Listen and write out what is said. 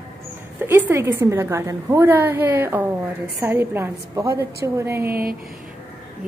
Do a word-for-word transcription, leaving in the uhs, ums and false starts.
तो इस तरीके से मेरा गार्डन हो रहा है और सारे प्लांट्स बहुत अच्छे हो रहे हैं।